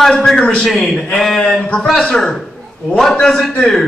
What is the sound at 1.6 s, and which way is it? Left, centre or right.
Speech, centre.